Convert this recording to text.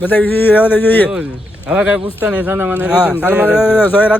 બધા રહેવા જોઈએ. હવે કઈ પૂછતા નહીં, સાના માના. હા, સાના માના.